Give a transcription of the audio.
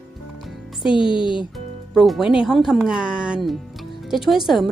4. ปลูกไว้ในห้องทำงาน จะช่วยเสริม